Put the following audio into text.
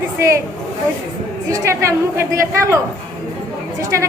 দিছে ওই সিস্টারটা মুখের দিকে কালো, সিস্টারটা।